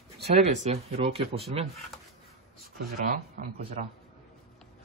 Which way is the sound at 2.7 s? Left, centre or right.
Right.